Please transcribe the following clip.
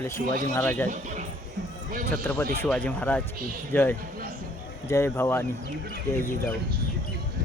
शिवाजी महाराज आहेत. छत्रपती शिवाजी महाराज की जय. जय भवानी, जय जिजाऊ.